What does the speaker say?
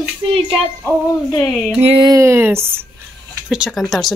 See that all day. Yes. Fridge a kan tar.